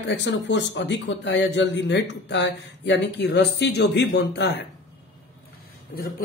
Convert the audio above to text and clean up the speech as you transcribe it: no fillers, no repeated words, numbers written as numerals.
Traction force अधिक होता है या जल्दी नहीं टूटता है, यानी कि रस्सी जो भी बनता है।